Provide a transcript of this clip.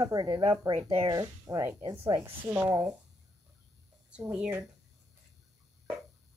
Covered it up right there. Like, it's like small. It's weird.